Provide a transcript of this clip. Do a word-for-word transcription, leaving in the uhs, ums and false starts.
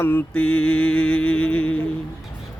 শান্তি।